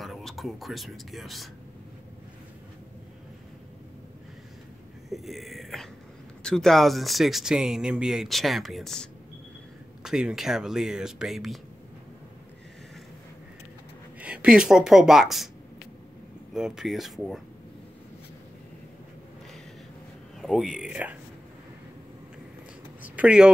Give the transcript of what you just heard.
Thought it was cool Christmas gifts. Yeah. 2016 NBA champions. Cleveland Cavaliers, baby. PS4 Pro box. Love PS4. Oh, yeah. It's pretty old.